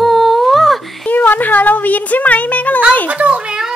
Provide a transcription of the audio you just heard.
นี่วันฮาโลวีนใช่ไหมแม่ก็เลย ก็ถูกแล้ว